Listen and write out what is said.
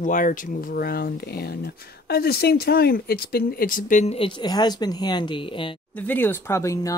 Wire to move around, and at the same time, it has been handy, and the video is probably not.